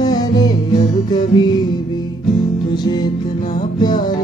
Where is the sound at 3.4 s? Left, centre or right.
Left.